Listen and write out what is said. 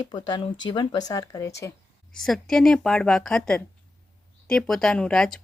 પોતાનું જીવન પસાર કરે છે. સત્યને પાળવા ખાતર તે પોતાનું રાજ.